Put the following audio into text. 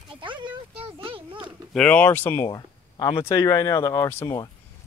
I don't know if there's any more. There are some more. I'm going to tell you right now, there are some more.